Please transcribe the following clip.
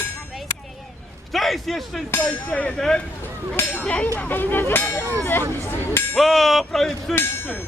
21. Kto jest jeszcze z 21? O, prawie wszyscy!